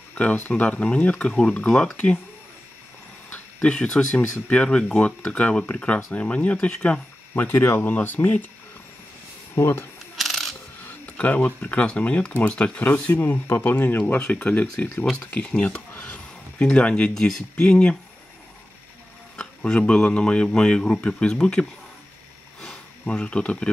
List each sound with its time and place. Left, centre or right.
0.1 s speech: left
3.6 s speech: centre
7.5 s speech: left
7.8 s speech: left
9.6 s speech: left
10.1 s coin: centre
10.8 s speech: left
12.8 s speech: left
15.1 s speech: centre
15.9 s a sound: left
17.6 s speech: centre
19.3 s speech: centre
22.6 s a sound: centre